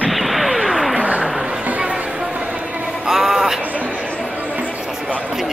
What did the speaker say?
あー、さすが筋肉。